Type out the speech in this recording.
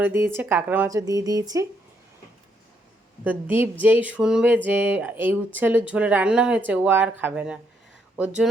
দিয়েছে, কাঁকড়া মাছও দিয়ে দিয়েছি। তো দীপ যেই শুনবে যে এই উচ্ছে আলুর ঝোলে রান্না হয়েছে, ও আর খাবে না। ওর জন্য।